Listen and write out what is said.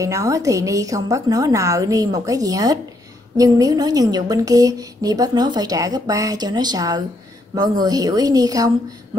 Nó thì Ni không bắt nó nợ Ni một cái gì hết. Nhưng nếu nó nhân nhượng bên kia, Ni bắt nó phải trả gấp 3 cho nó sợ. Mọi người hiểu ý Ni không?